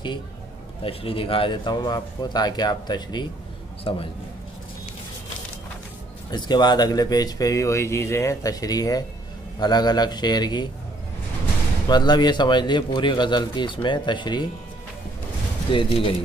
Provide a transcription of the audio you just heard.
की तशरीह दिखा देता हूँ मैं आपको ताकि आप तशरीह समझ लें। इसके बाद अगले पेज पे भी वही चीज़ें हैं, तशरीह है अलग अलग शेर की, मतलब ये समझ लिए पूरी गज़ल की इसमें तशरीह दे दी गई।